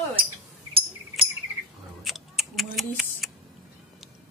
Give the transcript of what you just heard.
Awewe. Geulis.